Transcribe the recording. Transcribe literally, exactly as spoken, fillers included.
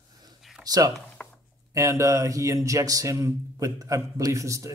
So, and uh, he injects him with, I believe it's,